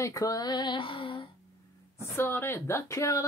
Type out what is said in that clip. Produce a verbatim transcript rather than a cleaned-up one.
声、それだけ。